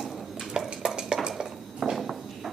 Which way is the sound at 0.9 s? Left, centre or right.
Centre.